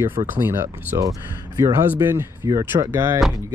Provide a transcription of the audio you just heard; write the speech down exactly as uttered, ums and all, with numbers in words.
For cleanup. So if you're a husband, if you're a truck guy and you